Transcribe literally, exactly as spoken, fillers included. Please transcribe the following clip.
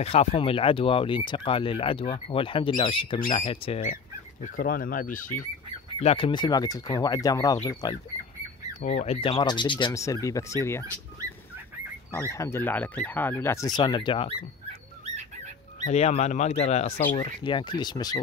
يخافون من العدوى والانتقال للعدوى. هو الحمد لله والشكر من ناحية الكورونا ما بي شيء، لكن مثل ما قلت لكم هو عنده أمراض بالقلب وعنده مرض بالدم يصير بيه بكتيريا. الحمد لله على كل حال، ولا تنسونا بدعائكم. هالايام أنا ما أقدر أصور لأن كلش مشغول.